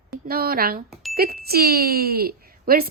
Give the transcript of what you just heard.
너랑. 그치? Where's